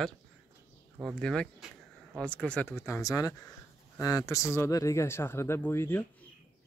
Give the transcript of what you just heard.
Xo'p, demak, hozir ko'rsatib o'tamiz. Mana Tursunzoda Regar shahrida bu video.